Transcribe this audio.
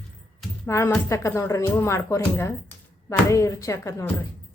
ಭಾಳ ಮಸ್ತ್ ಆಕತ್ ನೋಡ್ರಿ. ನೀವು ಮಾಡ್ಕೋರಿ ಹಿಂಗೆ, ಭಾರಿ ರುಚಿ ಆಕತ್ ನೋಡ್ರಿ.